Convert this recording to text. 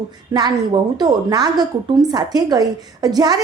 નાની વહુ તો નાગ કુટુંબ સાથે ગઈ. જ્યારે